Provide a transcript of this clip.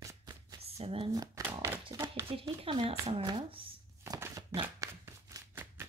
Seven of, did he come out somewhere else? No.